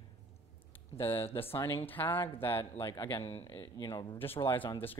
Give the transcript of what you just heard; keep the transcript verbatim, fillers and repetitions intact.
the, the signing tag that, like, again, you know, just relies on this.